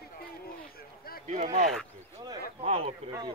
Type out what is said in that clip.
Bio je malo pre. Malo pre bio.